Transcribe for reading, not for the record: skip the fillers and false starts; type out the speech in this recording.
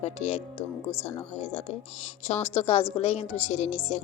বাটি একদম গুছানো হয়ে যাবে। সমস্ত কাজগুলোই কিন্তু সেরে নিচ্ছি।